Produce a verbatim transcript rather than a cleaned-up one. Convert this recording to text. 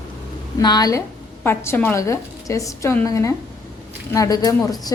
നാല് പച്ചമുളക് ജസ്റ്റ് ഒന്നിങ്ങനെ നടുക മുറിച്ച്.